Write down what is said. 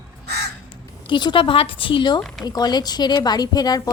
কিছুটা ভাত ছিল, এই কলেজ সেরে বাড়ি ফেরার।